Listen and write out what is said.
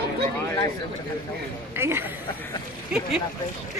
Yeah.